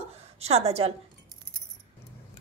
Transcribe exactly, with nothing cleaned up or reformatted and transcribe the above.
সাদা জল।